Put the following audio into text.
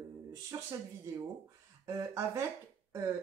sur cette vidéo avec